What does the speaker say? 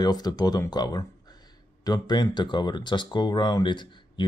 Off the bottom cover. Don't paint the cover, just go round it.